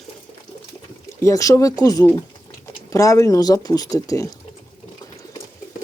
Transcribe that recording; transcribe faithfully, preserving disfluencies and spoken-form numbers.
Якщо ви козу правильно запустите,